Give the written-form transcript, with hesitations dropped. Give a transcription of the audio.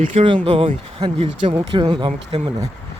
1km 정도, 한 1.5km 정도 남았기 때문에.